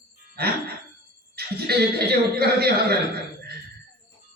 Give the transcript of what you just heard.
हा, त्याचे उपकार द्यावा.